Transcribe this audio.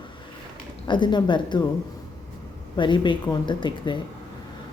ಅದನ್ನು ಬರೆದು ಬರಿಬೇಕು ಅಂತ ತೆಗೆದೆ.